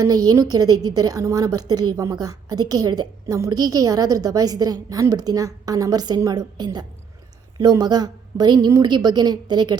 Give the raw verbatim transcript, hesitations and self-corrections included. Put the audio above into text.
ನನ್ನ ಏನೂ ಕೇಳದೆ ಇದ್ದಿದ್ದರೆ ಅನುಮಾನ ಬರ್ತಿರ್ಲಿಲ್ವಾ ಮಗ? ಅದಕ್ಕೆ ಹೇಳಿದೆ, ನಮ್ಮ ಹುಡುಗಿಗೆ ಯಾರಾದರೂ ದಬಾಯಿಸಿದರೆ ನಾನು ಬಿಡ್ತೀನಾ? ಆ ನಂಬರ್ ಸೆಂಡ್ ಮಾಡು ಎಂದ. ಲೋ ಮಗ, ಬರೀ ನಿಮ್ಮ ಹುಡುಗಿ ಬಗ್ಗೆನೇ ತಲೆ ಕೆಡ್ಸ್.